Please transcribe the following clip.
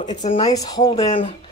It's a nice hold-in.